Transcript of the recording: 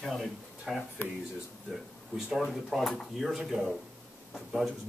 County tap fees is that we started the project years ago. The budget was